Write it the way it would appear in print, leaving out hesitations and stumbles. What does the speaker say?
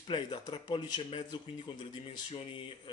Display da 3 pollici e mezzo, quindi con delle dimensioni